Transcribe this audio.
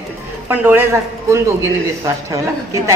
पण डोळे झाकून दोघींनी विश्वास ठेवला की.